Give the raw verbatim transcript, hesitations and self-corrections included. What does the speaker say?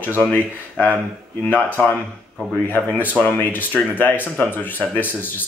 On the um, in night time, probably having this one on me just during the day. Sometimes I'll just have this as just